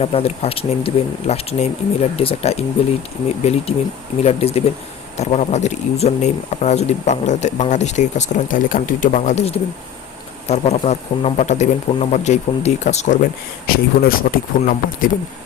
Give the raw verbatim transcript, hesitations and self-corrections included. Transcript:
আপনাদের first name দেবেন, last name, email address, একটা invalid valid email email address দেবেন। তারপর আপনাদের ইউজার নেম, আপনারা যদি বাংলাদেশ বাংলাদেশ থেকে কাজ করেন তাহলে কান্ট্রিতে বাংলাদেশ দেবেন। তারপর আপনার ফোন নাম্বারটা দেবেন, ফোন নাম্বার যেই ফোন দিয়ে কাজ করবেন সেই ফোনের সঠিক ফোন নাম্বার দেবেন।